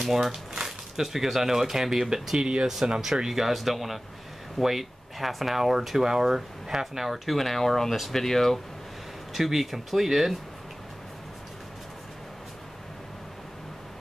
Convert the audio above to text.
Anymore, just because I know it can be a bit tedious, and I'm sure you guys don't want to wait half an hour, 2 hour, half an hour to an hour on this video to be completed.